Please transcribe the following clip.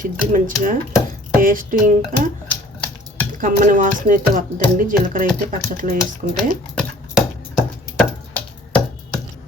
మంచిగా టేస్ట్ ఇంకా కమ్మని వాసన అయితే వస్తుందండి జీలకర్ర అయితే పచ్చట్లో వేసుకుంటే.